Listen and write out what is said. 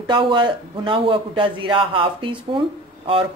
भुना हुआ कुटा ज़ीरा हाफ टी स्पून और।